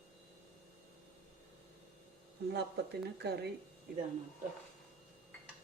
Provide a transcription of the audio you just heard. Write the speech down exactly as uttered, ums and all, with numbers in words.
നമ്മളപ്പത്തിന് കറി ഇതാണ് കേട്ടോ.